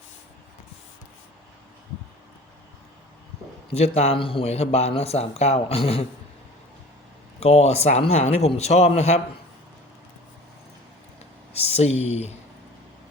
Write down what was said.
จะตามหวยรัฐบาลนะ39ก็3หางที่ผมชอบนะครับ 4